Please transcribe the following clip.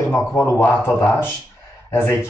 Való átadás, ez egy